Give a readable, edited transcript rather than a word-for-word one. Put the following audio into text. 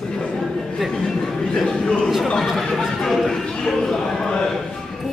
で、近くの人に。